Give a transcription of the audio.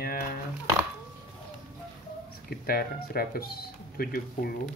Sekitar 170.